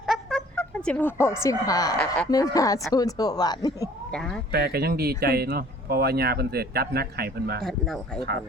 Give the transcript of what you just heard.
มันสิบ่ออก15 150ตัวบาดนี้ จ้า แต่ก็ยังดีใจเนาะเพราะว่าย่าเพิ่นสิจัดหนักให้เพิ่นว่า จัดนั่งให้ ครับ